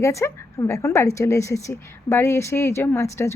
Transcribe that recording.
গেছে, আমরা এখন বাড়ি চলে এসেছি। বাড়ি এসে এই যে মাছ টাছ।